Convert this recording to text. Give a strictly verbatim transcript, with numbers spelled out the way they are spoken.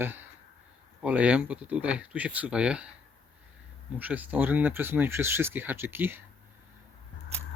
Olejem, bo to tutaj, tu się wsuwa je. Muszę tą rynnę przesunąć przez wszystkie haczyki.